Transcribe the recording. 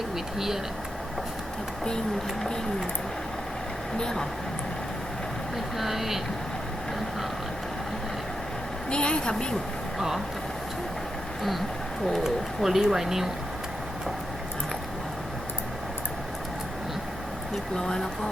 วิธีอะไร Tapping tapping เนี่ยเหรอ ไม่ใช่นะคะไม่ใช่ นี่ไง tapping อ๋อ โพลีไวนิล อ่ะเรียบร้อยแล้วก็